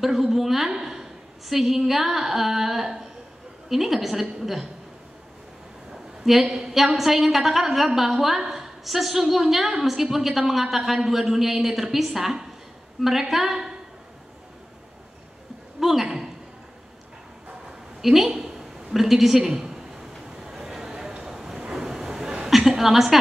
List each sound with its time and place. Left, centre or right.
0.0 s a woman's voice: centre
6.4 s a woman's voice: centre
15.8 s a sound: centre
18.0 s a woman's voice: centre
19.7 s a sound: centre
21.7 s vehicle: centre
22.7 s a woman's voice: centre